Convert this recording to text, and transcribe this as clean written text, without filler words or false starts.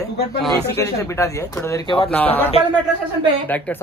AC के नीचे बिठा दिया है, थोड़ी देर के बाद अपना मेट्रो स्टेशन पे। डायरेक्टर।